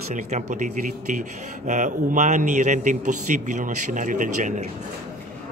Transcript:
Nel campo dei diritti umani rende impossibile uno scenario del genere.